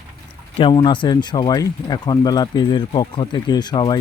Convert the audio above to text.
কেমন আছেন সবাই? এখন বেলা পেজের পক্ষ থেকে সবাই।